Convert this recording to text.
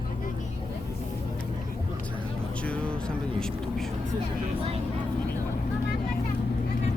자, 쭉 360도 view.